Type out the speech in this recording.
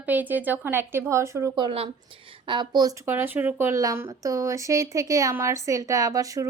পেজে যখন অ্যাক্টিভ হওয়া শুরু করলাম, পোস্ট করা শুরু করলাম, তো সেই থেকে আমার সেলটা আবার শুরু।